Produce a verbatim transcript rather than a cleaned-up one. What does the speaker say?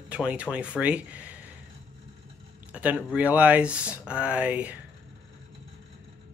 twenty twenty-three. I didn't realise I